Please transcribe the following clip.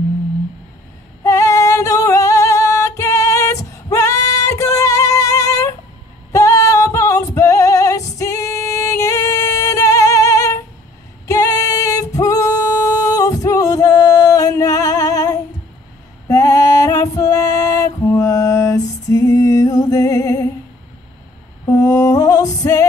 And the rocket's red glare, the bombs bursting in air, gave proof through the night that our flag was still there. Oh, say.